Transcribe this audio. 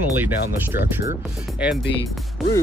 Down the structure, and the roof.